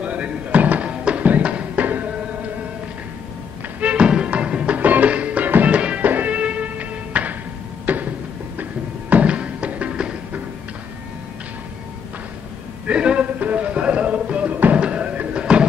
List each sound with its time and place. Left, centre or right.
0.0 s music: right
3.8 s music: right
4.7 s music: right
7.8 s a sound: right
9.1 s music: right
12.8 s a sound: right
13.4 s music: right